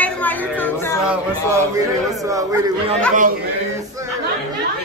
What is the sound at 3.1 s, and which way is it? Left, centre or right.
Speech, right.